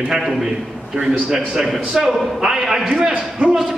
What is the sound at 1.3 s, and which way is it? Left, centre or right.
A man's voice, centre.